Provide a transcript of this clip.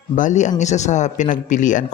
Bali, ang isa sa pinagpilian.